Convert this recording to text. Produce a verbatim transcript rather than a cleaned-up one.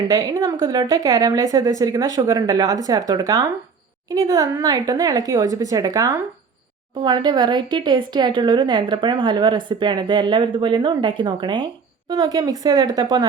ഇനി നമുക്കിതിലോട്ട് കാരമലൈസ് ചെയ്ത് വെച്ചിരിക്കുന്ന ഷുഗർ ഉണ്ടല്ലോ, അത് ചേർത്ത് കൊടുക്കാം. ഇനി ഇത് നന്നായിട്ടൊന്ന് ഇളക്കി യോജിപ്പിച്ചെടുക്കാം. അപ്പോൾ വളരെ വെറൈറ്റി ടേസ്റ്റി ആയിട്ടുള്ളൊരു നേന്ത്രപ്പഴം ഹലുവ റെസിപ്പിയാണിത്. എല്ലാവരും ഇതുപോലെ ഒന്ന് ഉണ്ടാക്കി നോക്കണേ. ഇപ്പോൾ നോക്കിയാൽ മിക്സ് ചെയ്തെടുത്തപ്പോൾ.